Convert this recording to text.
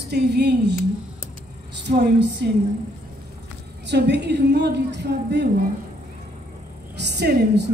Tej więzi z Twoim Synem, co by ich modlitwa była z cyrym.